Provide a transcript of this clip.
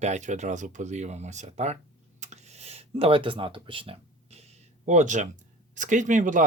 5 відразу подивимося, так? Ну, давайте з НАТО почнемо. Отже, скажіть мені, будь ласка,